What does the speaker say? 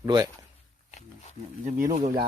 ด้วย เนี่ยมันจะมีลูกยาวๆ